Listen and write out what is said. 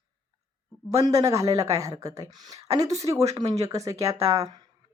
बंधनं घालायला काय हरकत आहे? आणि दुसरी गोष्ट म्हणजे कसं की आता.